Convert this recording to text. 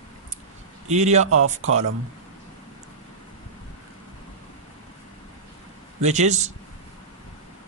Area of column, which is